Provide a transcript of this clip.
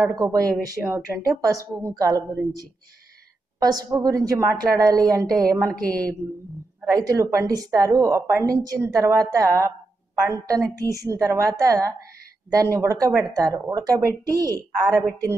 మాట్లాడుకోబోయే విషయం ఏమిటంటే పసుపు కుంకాల గురించి. పసుపు గురించి మాట్లాడాలి అంటే మనకి రైతులు పండిస్తారు. పండించిన తర్వాత పంటని తీసిన తర్వాత దాన్ని ఉడకబెడతారు. ఉడకబెట్టి ఆరబెట్టిన.